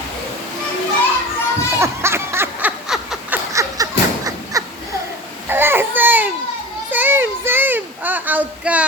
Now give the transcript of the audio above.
Ala, save! Save! Save! Ah, out ka.